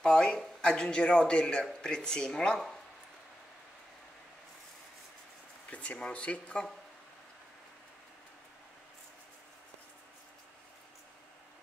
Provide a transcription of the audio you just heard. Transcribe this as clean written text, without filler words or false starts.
Poi aggiungerò del prezzemolo, prezzemolo secco.